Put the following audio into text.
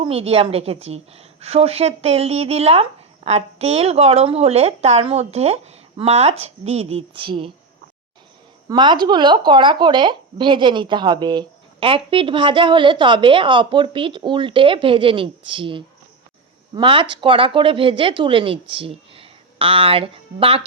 Medium রেখেছি। সর্ষের তেল দিয়ে দিলাম, আর তেল গরম হলে তার মধ্যে মাছ দিয়ে দিচ্ছি। মাছগুলো কড়া করে ভেজে নিতে হবে। এক পিঠ ভাজা হলে তবে অপর পিঠ উল্টে ভেজে নিচ্ছি। মাছ কড়া করে ভেজে তুলে নিচ্ছি। আর বাকি।